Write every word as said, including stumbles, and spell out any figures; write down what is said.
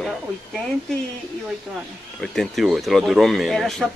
oitenta e oito anos. oitenta e oito, ela durou menos. Ela só né?